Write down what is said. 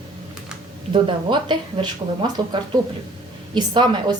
Додавати вершкове масло в картоплю. І саме ось.